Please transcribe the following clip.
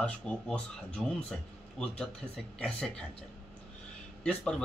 को उस हजूम से, उस जत्थे से कैसे खींचें। इस पर।